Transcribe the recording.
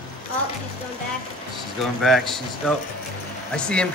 Oh, she's going back. She's going back. She's, oh, I see him.